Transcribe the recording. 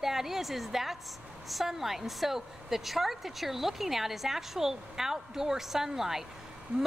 That is that's sunlight. And so the chart that you're looking at is actual outdoor sunlight.